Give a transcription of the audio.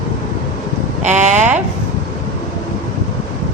F.